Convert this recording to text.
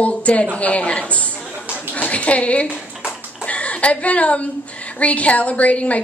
Dead hands. Okay? I've been recalibrating my